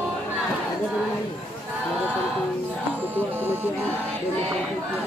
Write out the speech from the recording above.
Ada dengan ini, ketua panitia.